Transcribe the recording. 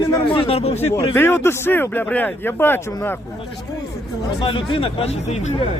Всіх Ти його душив, бля, блядь, я бачив нахуй. Одна людина краще за іншу.